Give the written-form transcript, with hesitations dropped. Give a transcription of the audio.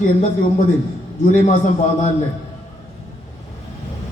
89-ൽ July മാസം 14-ന്.